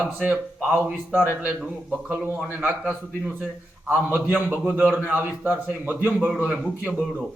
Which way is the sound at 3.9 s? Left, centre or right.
Right.